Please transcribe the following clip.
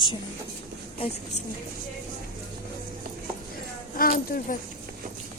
Eskisi. Aa, dur bak.